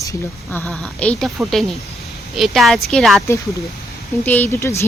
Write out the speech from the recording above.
ছিল, আহা হা, এইটা ফোটেনি, এটা আজকে রাতে ফুটবে। কিন্তু এই দুটো।